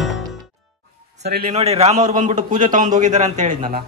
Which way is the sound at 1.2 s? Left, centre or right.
Right.